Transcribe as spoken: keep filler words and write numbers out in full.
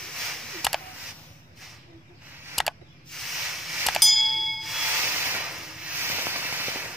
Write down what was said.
(no speech)